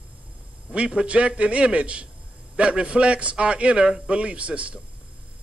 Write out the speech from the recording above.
We project an image that reflects our inner belief system.